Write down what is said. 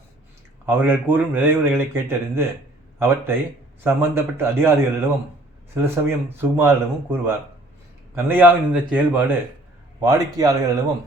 அவர்கள் கூறும் நிறைவுரைகளை கேட்டறிந்து அவற்றை சம்பந்தப்பட்ட அதிகாரிகளிடமும் சில சமயம் சுகுமாரிடமும் கூறுவார். கண்ணையாவின் இந்த செயல்பாடு வாடிக்கையாளர்களிடமும்.